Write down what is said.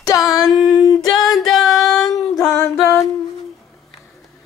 Dun dun dun dun dun.